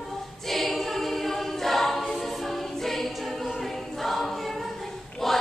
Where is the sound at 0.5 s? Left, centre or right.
Centre.